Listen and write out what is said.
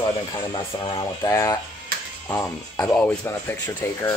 I've been kind of messing around with that. I've always been a picture taker.